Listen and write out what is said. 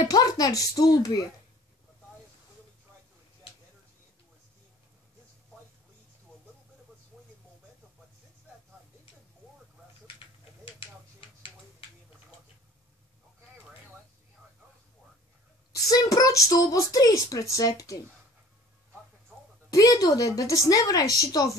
Partneri stulbie. 100 stulbos 3 pret 7. Piedodiet, bet es nevarēju šito.